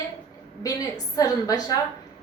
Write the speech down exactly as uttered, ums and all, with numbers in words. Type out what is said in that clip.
Beni sarın başa.